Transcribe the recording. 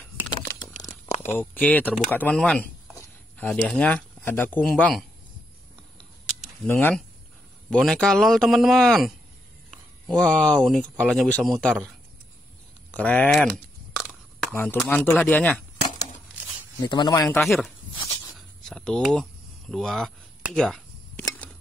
Oke, terbuka teman-teman. Hadiahnya ada kumbang dengan boneka LOL teman-teman. Wow, ini kepalanya bisa mutar. Keren. Mantul-mantul hadiahnya. Ini teman-teman yang terakhir. 1, 2, 3.